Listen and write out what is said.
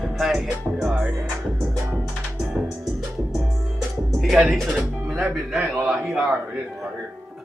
Hey, all right. He should've, man, that bitch, I ain't gonna lie, he hard for this one right here.